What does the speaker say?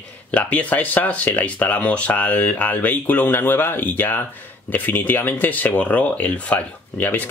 La pieza esa se la instalamos al vehículo, una nueva, y ya definitivamente se borró el fallo. Ya veis.